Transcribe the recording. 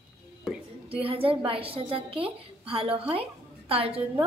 2022টা যাকে ভালো হয় তার জন্য।